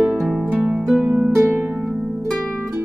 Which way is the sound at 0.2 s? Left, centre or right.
Centre.